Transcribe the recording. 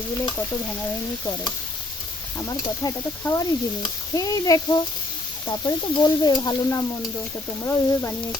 বলে কত ভেঙাভেঙি করে। আমার কথা, এটা তো খাওয়ারই জিনিস, খেয়েই দেখো, তারপরে তো বলবে ভালো না মন্দ। তো তোমরাও এভাবে বানিয়ে।